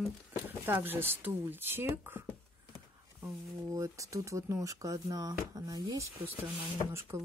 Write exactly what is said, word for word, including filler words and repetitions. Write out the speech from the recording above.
Также стульчик. Вот. Тут вот ножка одна, она есть, просто она немножко